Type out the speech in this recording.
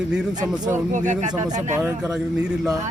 ನೀರಿನ ಸಮಸ್ಯೆ, ಒಂದು ನೀರಿನ ಸಮಸ್ಯೆ ಭಯಂಕರ ಆಗಿದೆ, ನೀರಿಲ್ಲ.